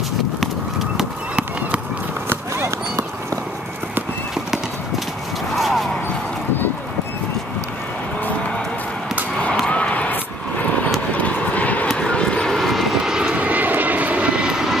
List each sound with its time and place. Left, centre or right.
0.4 s horse: centre
2.2 s run: right
5.6 s clip-clop: centre
9.7 s a sound: left
11.1 s vehicle: left; by 12.9 s centre
13.0 s vehicle: centre